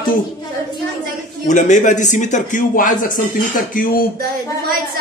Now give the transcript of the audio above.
ولما يبقى decimeter cube وعايزك centimeter cube. Divide.